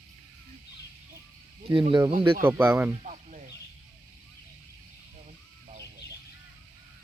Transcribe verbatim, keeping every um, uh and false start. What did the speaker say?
กินเลยมึงดึกเข้าปากมัน ปับเลย เบาหมดอะ